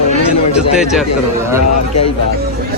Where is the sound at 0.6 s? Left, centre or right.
Centre.